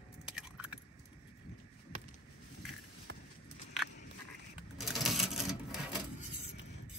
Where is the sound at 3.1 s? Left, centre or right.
Right.